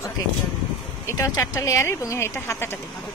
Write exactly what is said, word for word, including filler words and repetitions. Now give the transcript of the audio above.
ওকে, এটাও চারটা লেয়ারের এবং এটা হাতাটা দেখবো।